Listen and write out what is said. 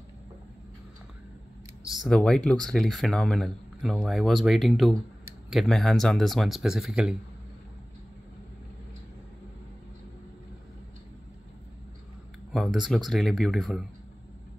So the white looks really phenomenal. You know, I was waiting to get my hands on this one specifically. Wow, this looks really beautiful.